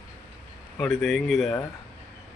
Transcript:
ನೋಡಿದೆ ಹೆಂಗಿದೆ.